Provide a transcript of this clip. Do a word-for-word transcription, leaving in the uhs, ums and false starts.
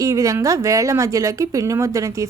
ఈ విధంగా వేళ్ల మధ్యలోకి పిండి ముద్దని తీసి.